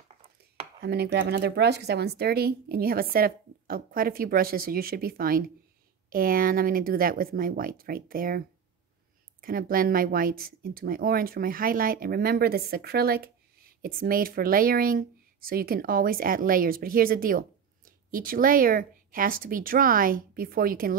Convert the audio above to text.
I'm going to grab another brush because that one's dirty, and you have a set of quite a few brushes, so you should be fine. And I'm going to do that with my white right there. Kind of blend my white into my orange for my highlight. And remember, this is acrylic. It's made for layering, so you can always add layers. But here's the deal. Each layer has to be dry before you can